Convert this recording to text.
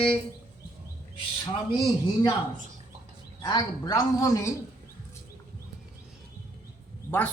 স্বামীহীনা এক ব্রাহ্মণী।